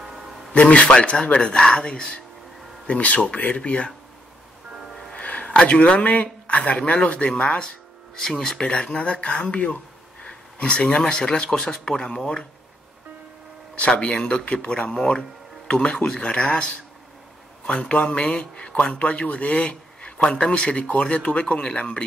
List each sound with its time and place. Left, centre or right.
0.5 s speech: left
2.9 s speech: left
5.1 s a sound: left
5.6 s speech: left
8.2 s speech: centre
8.5 s speech: left
13.7 s speech: left
17.8 s speech: left